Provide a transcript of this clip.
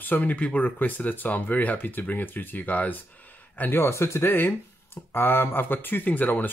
So many people requested it, so I'm very happy to bring it through to you guys. And yeah, so today I've got two things that I want to